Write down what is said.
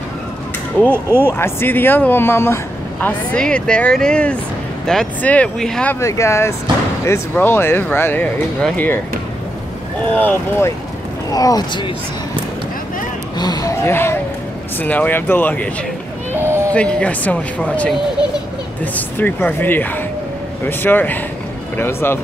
Oh, I see the other one, Mama. I see it. There it is. That's it. We have it, guys. It's rolling. It's right here. It's right here. Oh, boy. Oh, jeez. Yeah. So now we have the luggage. Thank you guys so much for watching this three-part video. It was short, but it was lovely.